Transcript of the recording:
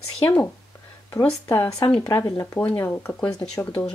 схему, просто сам неправильно понял, какой значок должен.